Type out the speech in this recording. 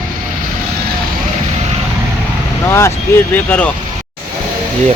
નવા સ્પીડ બ્રેકરો. એ.